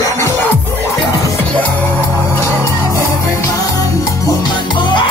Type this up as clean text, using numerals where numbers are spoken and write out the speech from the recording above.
Every man, woman, boy.